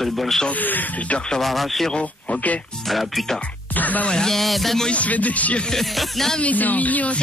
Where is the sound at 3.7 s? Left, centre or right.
Left.